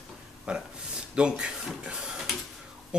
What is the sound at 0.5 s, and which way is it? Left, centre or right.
Speech, centre.